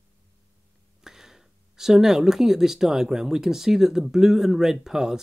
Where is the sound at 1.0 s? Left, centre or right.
Centre.